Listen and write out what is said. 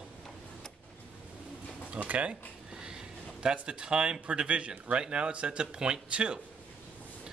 Okay? That's the time per division. Right now it's set to 0.2.